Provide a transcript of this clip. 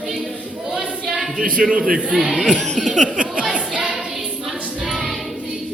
Ось Такий широкий кум. Ось який смачненький.